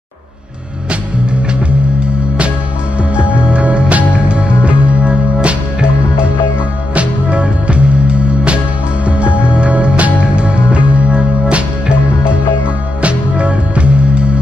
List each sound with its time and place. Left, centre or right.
3.2 s music: right
13.0 s music: right